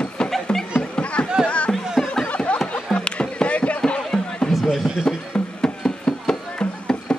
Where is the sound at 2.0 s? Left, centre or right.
Centre.